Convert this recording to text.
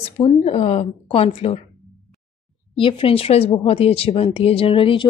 Spoon cornflour. ये French fries बहुत ही अच्छी बनती है। जनरली जो